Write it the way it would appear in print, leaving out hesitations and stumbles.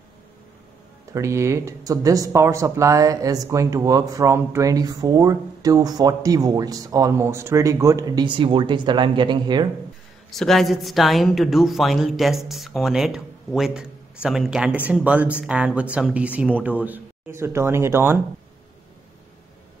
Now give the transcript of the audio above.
38. So this power supply is going to work from 24 to 40 volts almost. Pretty good DC voltage that I'm getting here. So guys, it's time to do final tests on it with some incandescent bulbs and with some DC motors. So turning it on.